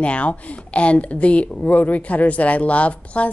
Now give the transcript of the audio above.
Now, and the rotary cutters that I love, plus.